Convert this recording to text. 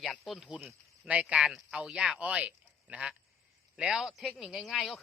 หยัดต้นทุนในการเอาหญ้าอ้อยนะฮะ แล้วเทคนิคง่ายๆก็